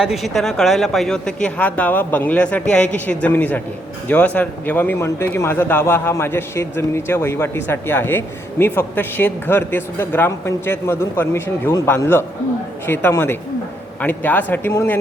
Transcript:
त्या दिवशी त्यांना कळायला पाहिजे होतं की हा दावा बंगल्यासाठी आहे की शेतजमिनीसाठी आहे. जेव्हा मी म्हणतोय की माझा दावा हा माझ्या शेतजमिनीच्या वहिवाटीसाठी आहे, मी फक्त शेतघर ते सुद्धा ग्रामपंचायतमधून परमिशन घेऊन बांधलं शेतामध्ये आणि त्यासाठी म्हणून यांनी.